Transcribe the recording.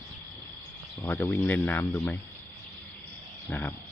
เขาจะวิ่งเล่นน้ำดูไหม นะครับ